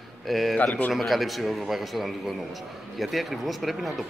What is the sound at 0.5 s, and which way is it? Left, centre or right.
Speech, left.